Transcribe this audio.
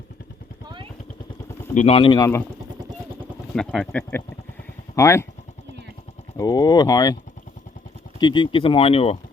ดูนอนนี่มีนอนปะ หอย โอ้ยหอย กินสมหอยนี่บ่